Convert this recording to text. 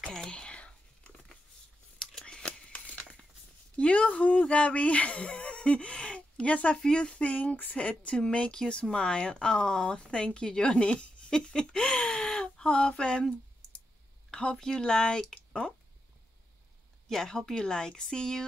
Okay. Yoo-hoo, Gabby. Just a few things to make you smile. Oh, thank you, Johnny. Hope you like. Oh, yeah, hope you like. See you.